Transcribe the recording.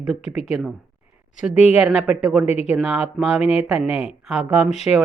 ദുഃഖിപ്പിക്കുന്നു. ശുദ്ധീകരണപ്പെട്ടുകൊണ്ടിരിക്കുന്ന ആത്മാവിനെ തന്നെ ആകാംക്ഷയോടെ.